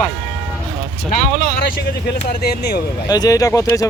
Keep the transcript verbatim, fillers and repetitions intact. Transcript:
আচ্ছা, না হলেও আড়াইশো কেজি ফেলে সার দিয়ে এমনি হবে ভাই। এই যে এটা কত হয়েছে?